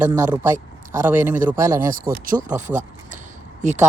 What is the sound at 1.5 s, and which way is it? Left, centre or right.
Speech, centre.